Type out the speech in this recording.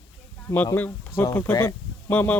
มักเนี่ย เพิ่นมา